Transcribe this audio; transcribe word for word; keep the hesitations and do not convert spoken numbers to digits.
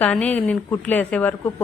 కానీ నేను కుట్లు వేసే వరకు.